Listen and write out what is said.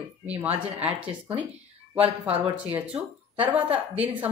మీ margin add చేసుకుని వాళ్ళకి forward చేయొచ్చు. తర్వాత దీనికి.